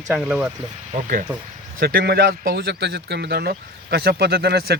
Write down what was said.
चांगलं वाटलं. ओके. हो. सेटिंग म्हणजे आज पाहू शकता शेतकरी मित्रांनो, कशा पद्धतीने.